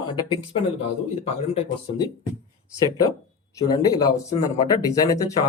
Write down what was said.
అంటే pink spinal కాదు, ఇది పగడం టైప్ వస్తుంది సెట్. చూడండి ఇలా వస్తుంది అనమాట. డిజైన్ అయితే చాలా.